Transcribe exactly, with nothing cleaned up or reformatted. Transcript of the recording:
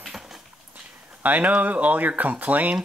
I know all your complaints.